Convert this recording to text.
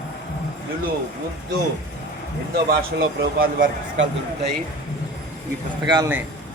తులు, ఉర్దూ ఎన్నో భాషల్లో ప్రభుపాదుల వారి పుస్తకాలు దొరుకుతాయి. ఈ పుస్తకాలని.